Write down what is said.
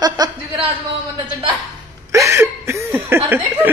जुगराज मामा मन्ने चढ़ा। और देख।